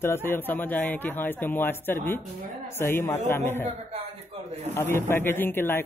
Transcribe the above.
तरह से हम समझ आए हैं कि हाँ, इसमें मॉइस्चर भी सही मात्रा में है। अब ये पैकेजिंग के लायक।